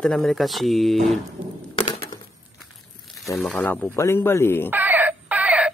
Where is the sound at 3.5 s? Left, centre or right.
Centre.